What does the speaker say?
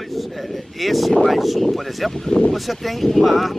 Esse mais um, por exemplo, você tem uma arma.